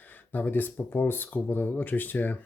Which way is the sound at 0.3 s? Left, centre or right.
Left.